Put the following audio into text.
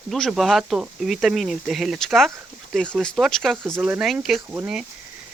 Дуже багато вітамінів в тих гілячках, в тих листочках зелененьких, вони.